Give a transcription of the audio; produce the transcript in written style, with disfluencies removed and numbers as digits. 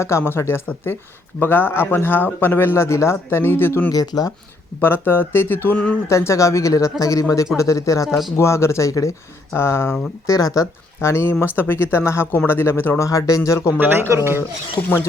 कामासाठी असतात ते. बघा, आपण हा पनवेलला दिला, त्यांनी तिथून घेतला. परत ते तिथून त्यांच्या गावी गेले, रत्नागिरीमध्ये कुठेतरी ते राहतात, गुहागरच्या इकडे ते राहतात. आणि मस्तपैकी त्यांना हा कोंबडा दिला मित्रांनो. हा डेंजर कोंबडा खूप म्हणजे.